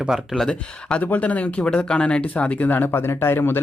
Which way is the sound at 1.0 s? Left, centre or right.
Left.